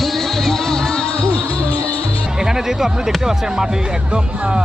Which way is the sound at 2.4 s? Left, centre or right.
Centre.